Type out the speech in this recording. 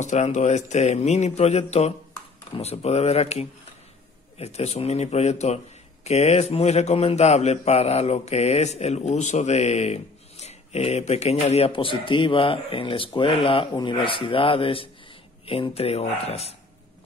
Mostrando este mini proyector, como se puede ver aquí. Este es un mini proyector que es muy recomendable para lo que es el uso de pequeña diapositiva en la escuela, universidades, entre otras.